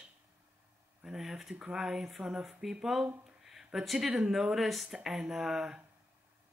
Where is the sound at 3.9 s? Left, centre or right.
Centre.